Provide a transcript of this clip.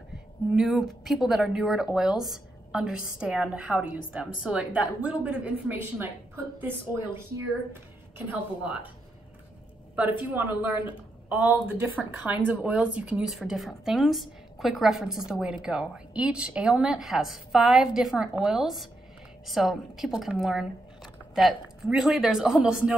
New people that are newer to oils understand how to use them. So like that little bit of information, like put this oil here, can help a lot. But if you want to learn all the different kinds of oils you can use for different things, quick reference is the way to go. Each ailment has 5 different oils, so people can learn that really there's almost no